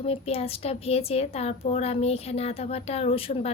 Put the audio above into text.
পেঁয়াজটা ভেজে তারপর আমি এখানে আদা বাটা, রসুন বাটা।